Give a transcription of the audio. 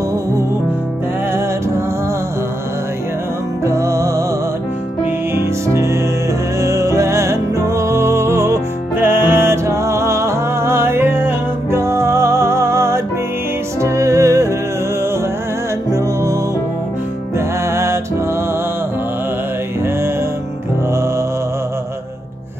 That I am God. Be still and know that I am God. Be still and know that I am God.